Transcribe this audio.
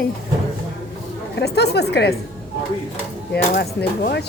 Христос Воскрес! Я вас не бачу.